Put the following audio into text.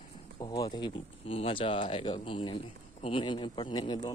बहुत ही मज़ा आएगा घूमने में, पढ़ने में दोनों।